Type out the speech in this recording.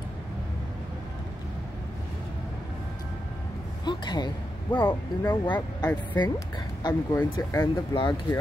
Okay, well, you know what? I think I'm going to end the vlog here.